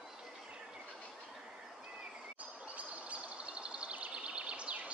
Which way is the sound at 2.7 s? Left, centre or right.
Right.